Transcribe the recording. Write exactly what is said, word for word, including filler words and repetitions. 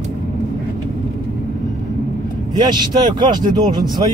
Я считаю, каждый должен свое.